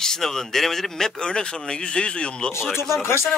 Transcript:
Sınavının denemeleri MEB örnek sorununa %100 uyumlu olarak İçinde toplam kaç tane